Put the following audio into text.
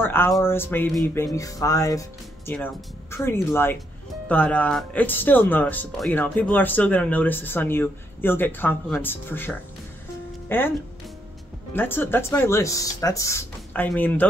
Hours, maybe 5, you know, pretty light, but it's still noticeable. You know, people are still gonna notice this on you. You'll get compliments for sure. And that's it. That's my list. I mean,